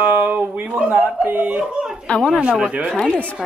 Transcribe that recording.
We will not be... I want to know what kind of spider. Should I do it?